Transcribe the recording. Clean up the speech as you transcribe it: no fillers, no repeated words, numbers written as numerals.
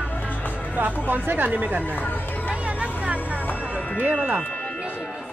तो आपको कौन से गाने में करना है? नहीं, अलग गाना। ये वाला? नहीं।